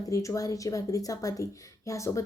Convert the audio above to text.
भाकरी, ज्वारीची भाकरी, चपाती ह्यासोबत.